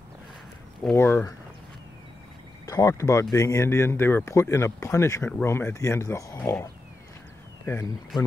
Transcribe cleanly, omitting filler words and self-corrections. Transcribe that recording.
or talked about being Indian, they were put in a punishment room at the end of the hall. And when